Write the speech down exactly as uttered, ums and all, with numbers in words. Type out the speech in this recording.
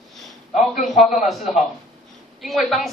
然后更夸张的是哈，因为当。